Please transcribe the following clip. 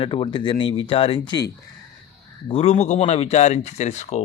అటువంటిదని విచారించి గురుముఖమున విచారించి తెలుసుకో.